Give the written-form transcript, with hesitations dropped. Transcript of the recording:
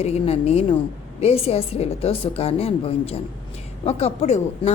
పెరిగిన నేను వేశ్యాస్త్రీలతో సుఖాన్ని అనుభవించాను. ఒకప్పుడు నా